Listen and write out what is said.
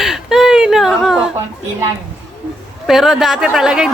Ay, nako. Opo, konti lang. Pero dati talaga.